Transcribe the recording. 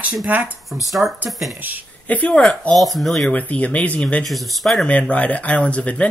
Action-packed from start to finish. If you are at all familiar with the Amazing Adventures of Spider-Man ride at Islands of Adventure,